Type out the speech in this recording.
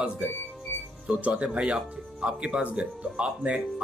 गए तो चौथे भाई आप थे, आपके पास गए तो आपने।